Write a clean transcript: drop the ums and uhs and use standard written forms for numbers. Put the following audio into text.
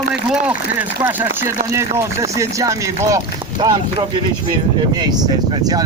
Tomek Włoch, zgłaszać się do niego ze zdjęciami, bo tam zrobiliśmy miejsce specjalne.